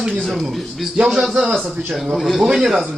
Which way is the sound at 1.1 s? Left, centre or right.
Centre.